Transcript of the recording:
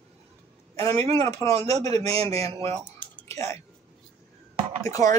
And I'm even going to put on a little bit of Van Van oil. Okay. The car